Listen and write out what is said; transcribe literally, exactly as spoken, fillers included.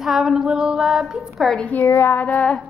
Having a little uh, pizza party here at uh,